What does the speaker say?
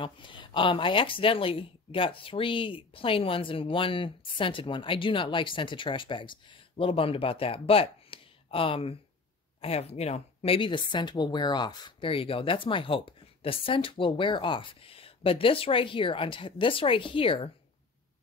I accidentally got 3 plain ones and 1 scented one. I do not like scented trash bags. A little bummed about that. But I have, you know, maybe the scent will wear off. There you go. That's my hope. The scent will wear off. But this right here,